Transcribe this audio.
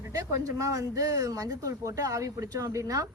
கொஞ்சமாக வந்து மஞ்சத்தூள் போட்டு ஆவி பிடிச்சோம் அப்படின்னா.